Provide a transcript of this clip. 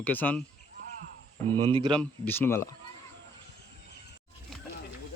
Location Nandigram বিষ্ণুমেলা।